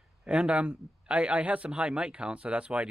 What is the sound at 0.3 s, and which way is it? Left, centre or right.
A man's voice, centre.